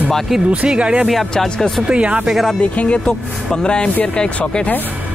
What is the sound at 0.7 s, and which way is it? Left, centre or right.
Speech, centre.